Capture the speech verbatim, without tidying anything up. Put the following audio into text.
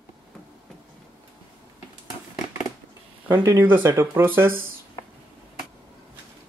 Continue the setup process.